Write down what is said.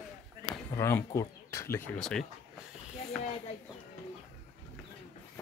रामकोट लेखेको छ है।